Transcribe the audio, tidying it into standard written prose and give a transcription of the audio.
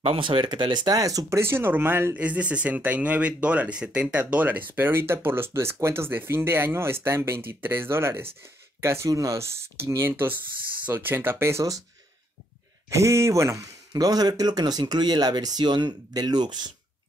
Vamos a ver qué tal está. Su precio normal es de 69 dólares, 70 dólares, pero ahorita por los descuentos de fin de año está en 23 dólares, casi unos 580 pesos. Y bueno, vamos a ver qué es lo que nos incluye la versión deluxe.